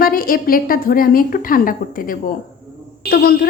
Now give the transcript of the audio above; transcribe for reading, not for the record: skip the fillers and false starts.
এবারে এই প্লেটটা ধরে আমি একটু ঠান্ডা করতে দেব। তো বন্ধুরা,